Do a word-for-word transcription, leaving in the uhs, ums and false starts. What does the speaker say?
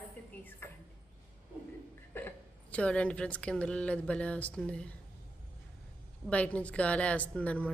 తీసుకోండి. చూడండి ఫ్రెండ్స్, కింద అది భలే వస్తుంది, బయట నుంచి గాలి వేస్తుంది అనమాట.